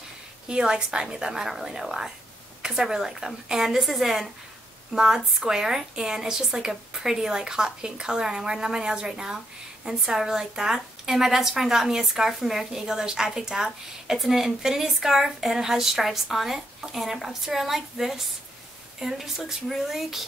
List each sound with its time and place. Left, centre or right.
0.5 s a woman's voice: centre